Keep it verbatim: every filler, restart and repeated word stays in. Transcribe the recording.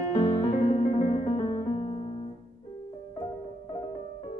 (no speech)